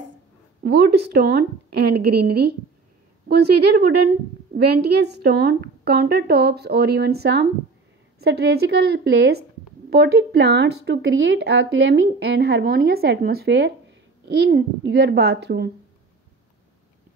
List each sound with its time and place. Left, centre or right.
0.7 s speech: right
4.6 s a woman's voice: right